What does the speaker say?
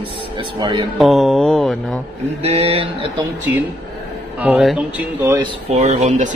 S variant. Oo, no. And then, itong chin. Itong chin ko is for Honda.